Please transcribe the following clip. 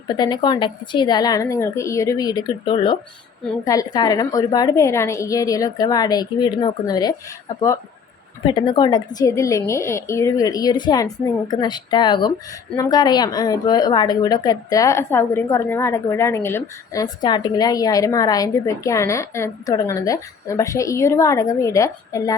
ഇപ്പോൾ തന്നെ കോൺടാക്റ്റ് ചെയ്താലാണ് നിങ്ങൾക്ക് ഈ ഒരു വീട് കിട്ടുള്ളൂ. കാരണം ഒരുപാട് പേരാണ് ഈ ഏരിയയിലൊക്കെ വാടകയ്ക്ക് വീട് നോക്കുന്നവർ. അപ്പോൾ പെട്ടെന്ന് കോൺടാക്റ്റ് ചെയ്തില്ലെങ്കിൽ ഈ ഒരു ചാൻസ് നിങ്ങൾക്ക് നഷ്ടമാകും. നമുക്കറിയാം, ഇപ്പോൾ വാടക വീടൊക്കെ എത്ര സൗകര്യം കുറഞ്ഞ വാടക വീടാണെങ്കിലും സ്റ്റാർട്ടിങ്ങിൽ 5000 6000 രൂപയ്ക്കാണ് തുടങ്ങുന്നത്. പക്ഷേ ഈ ഒരു വാടക വീട് എല്ലാ